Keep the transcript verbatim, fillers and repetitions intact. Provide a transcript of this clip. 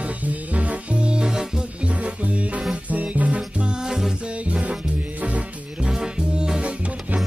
Pero no pude y por fin se fue. Seguí sus pasos, seguí sus huellas, pero no pude y por fin.